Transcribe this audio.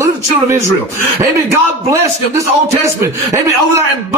Look at the children of Israel. Amen. God blessed them. This Old Testament. Amen. Over there in